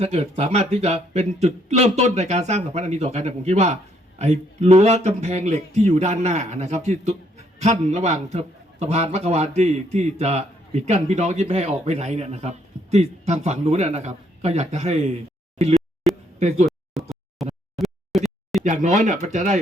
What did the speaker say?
ถ้าเกิดสามารถที่จะเป็นจุดเริ่มต้นในการสร้างสัมพันธ์อันดีต่อกันเนี่ยผมคิดว่าไอ้รั้วกำแพงเหล็กที่อยู่ด้านหน้านะครับ ที่ ขั้นระหว่างสะพานมัฆวานที่จะปิดกั้นพี่น้องที่ไม่ให้ออกไปไหนเนี่ยนะครับ ที่ทางฝั่งนู้นเนี่ยนะครับ ก็อยากจะให้ รื้อในส่วน อย่างน้อยเนี่ยมันจะได้